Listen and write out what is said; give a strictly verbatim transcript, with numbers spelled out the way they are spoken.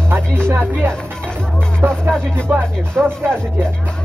Отличный ответ. Что скажете, парни, что скажете?